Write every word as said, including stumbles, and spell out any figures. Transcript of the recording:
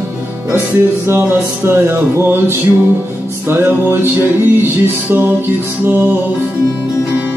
Растерзала стая волчью, стая волчья и жестоких слов.